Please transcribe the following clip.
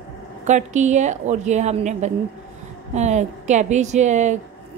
Cut की है और ये हमने कैबेज।